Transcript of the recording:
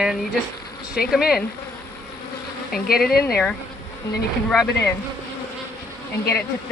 And you just shake them in and get it in there, and then you can rub it in and get it to